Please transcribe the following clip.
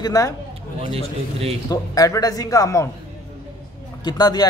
कितना है? 1:3। तो एडवर्टाइजिंग का अमाउंट कितना दिया?